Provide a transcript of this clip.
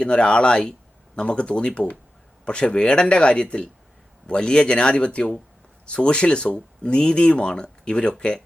ഒരാളായി നമുക്ക് തോന്നിപ്പോകും. പക്ഷേ വേടന്റെ കാര്യത്തിൽ വലിയ ജനാധിപത്യവും സോഷ്യലിസവും നീതിയുമാണ് ഇവരൊക്കെ.